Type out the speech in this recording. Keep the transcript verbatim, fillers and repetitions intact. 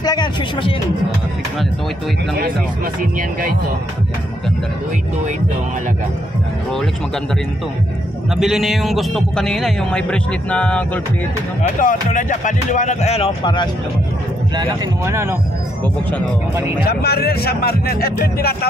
Lang yan, Swiss machine. Uh, six months, two eight two eight lang ito. Swiss machine yan guys, oh. Yan, maganda rin. two eight two eight daw ang halaga. Yan, Rolex, maganda rin to. Nabili niya yung gusto ko kanina, yung may bracelet na gold plated. No? Ito, tulad yan, paniliwanag, ayan o, para Wala na, kinuha na, no? Bubuksan, oh. Yung kanina. Submariner, Submariner. Ito yung tinatawag.